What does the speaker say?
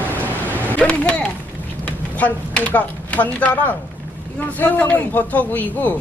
이거는 해. 그러니까 관자랑 이건 새우는 버터구이고.